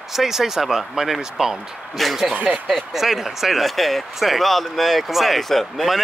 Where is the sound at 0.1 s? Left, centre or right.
Centre.